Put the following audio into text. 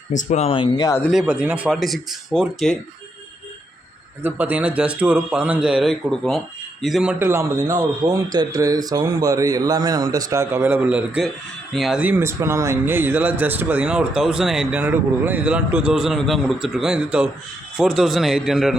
Miss பண்ணாமல் வாங்கிங்க. அதுலேயே பார்த்தீங்கன்னா 46 4K இது பார்த்தீங்கன்னா ஜஸ்ட் ஒரு 15,000 ரூபாய்க்கு கொடுக்குறோம். இது மட்டும் இல்லாமல் பார்த்தீங்கன்னா ஒரு home theatre, sound பாரு எல்லாமே நம்மள்ட்ட ஸ்டாக் அவைலபிளில் இருக்குது. நீங்கள் அதையும் மிஸ் பண்ணாமல் வாங்கிங்க. இதெல்லாம் ஜஸ்ட் பார்த்தீங்கன்னா ஒரு 1800 கொடுக்குறோம். இதெல்லாம் 2000க்கு தான் கொடுத்துட்ருக்கோம். இது 4800.